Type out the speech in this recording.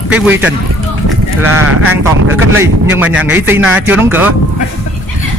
Cái quy trình là an toàn tự cách ly, nhưng mà nhà nghỉ Tina chưa đóng cửa.